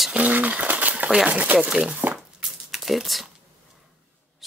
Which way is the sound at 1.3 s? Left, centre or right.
Right.